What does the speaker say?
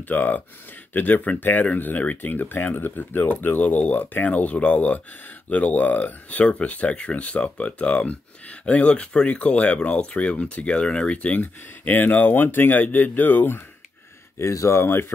The different patterns and everything, the little panels with all the little surface texture and stuff. But I think it looks pretty cool having all three of them together and everything. And one thing I did do is my